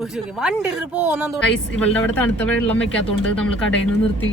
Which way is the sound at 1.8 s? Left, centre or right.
Centre.